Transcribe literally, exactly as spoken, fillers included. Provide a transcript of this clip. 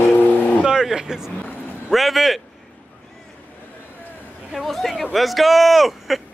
Sorry guys. Rev it! Let's go!